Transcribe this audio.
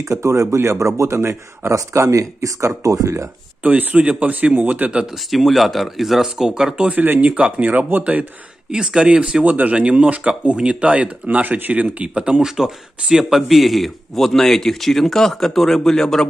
Которые были обработаны ростками из картофеля. То есть, судя по всему, вот этот стимулятор из ростков картофеля никак не работает и, скорее всего, даже немножко угнетает наши черенки, потому что все побеги вот на этих черенках, которые были обработаны,